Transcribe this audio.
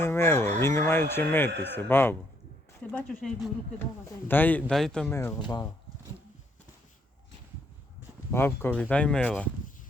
Мило, він не має чим митися, бабу. Ти бачиш, я йому в руки дала. Дай. Дай то мило, бабу. Бабкові, дай мило.